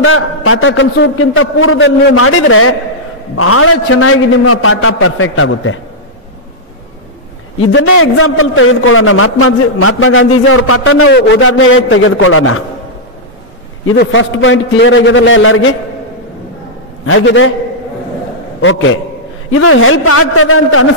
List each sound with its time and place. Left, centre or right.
0.0 s a man's voice: left
2.1 s a man's voice: left
7.7 s a man's voice: left
13.9 s a man's voice: left
17.0 s a man's voice: left
18.6 s a man's voice: left